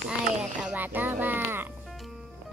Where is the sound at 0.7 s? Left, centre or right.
Right.